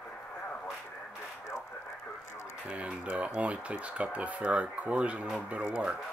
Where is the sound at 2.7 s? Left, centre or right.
Right.